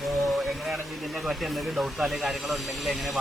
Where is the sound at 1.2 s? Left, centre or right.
Centre.